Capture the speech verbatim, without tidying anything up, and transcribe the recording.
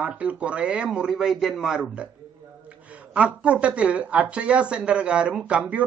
നാട്ടിൽ കുറേ മുറിവൈദ്യന്മാരുണ്ട്. അക്കൂട്ടത്തിൽ അക്ഷയ സെന്ററുകാരും കമ്പ്യൂട്ടർ.